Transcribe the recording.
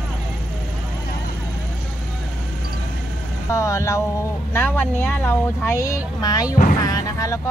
เราณวันนี้เราใช้ไม้ยูคานะคะแล้วก็